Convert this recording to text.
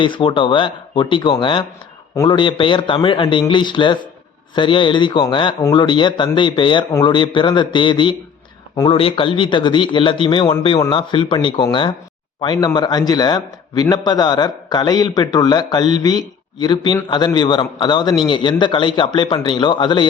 Size ஃபோட்டோவை ஒட்டிக்கோங்க. உங்களுடைய பெயர் தமிழ் அண்ட் இங்கிலீஷில் சரியாக எழுதிக்கோங்க. உங்களுடைய தந்தை பெயர், உங்களுடைய பிறந்த தேதி, உங்களுடைய கல்வி தகுதி எல்லாத்தையுமே ஒன் பை ஒன்னாக ஃபில் பண்ணிக்கோங்க. பாயிண்ட் நம்பர் 5இல் விண்ணப்பதாரர் கலையில் பெற்றுள்ள கல்வி இருப்பின் அதன் விவரம். அதாவது நீங்கள் எந்த கலைக்கு அப்ளை பண்ணுறீங்களோ அதில்.